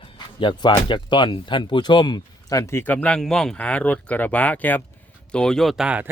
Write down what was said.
อยากฝากจากต้อนท่านผู้ชม ท่านที่กำลังมองหารถกระบะครับโตโยต้า